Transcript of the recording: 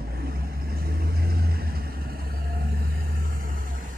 (no speech)